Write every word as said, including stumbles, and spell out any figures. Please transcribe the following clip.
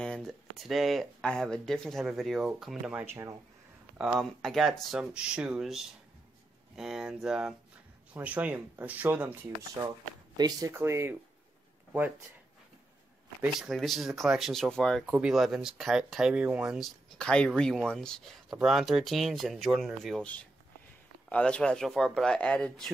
And today I have a different type of video coming to my channel. Um, I got some shoes, and uh, I just want to show you or show them to you. So basically, what basically this is the collection so far: Kobe elevens, Ky Kyrie ones, Kyrie ones, LeBron thirteens, and Jordan reveals. Uh, that's what I have so far. But I added two.